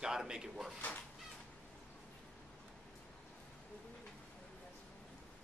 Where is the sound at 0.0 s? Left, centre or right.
Centre.